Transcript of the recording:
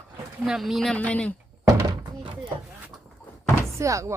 น้ำมีน้ำหน่อยหนึ่ง มีเสือก เสือกบ่